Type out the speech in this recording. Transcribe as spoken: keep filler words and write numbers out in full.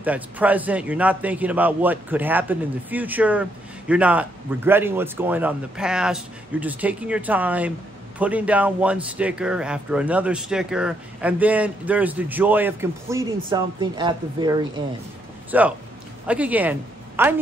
That's present. You're not thinking about what could happen in the future. You're not regretting what's going on in the past. You're just taking your time, putting down one sticker after another sticker, and then there's the joy of completing something at the very end. So, like again, I need